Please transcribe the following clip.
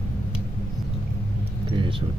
Oke, sudah.